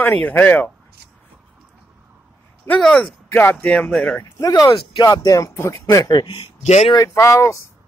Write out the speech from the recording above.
Funny as hell. Look at all this goddamn litter. Look at all this goddamn fucking litter. Gatorade bottles.